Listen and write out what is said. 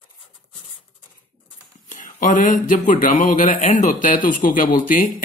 और जब कोई ड्रामा वगैरह एंड होता है तो उसको क्या बोलते हैं?